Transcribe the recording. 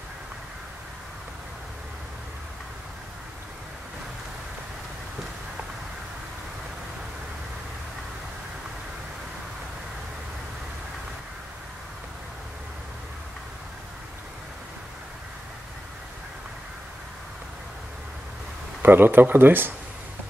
Parou até o K2.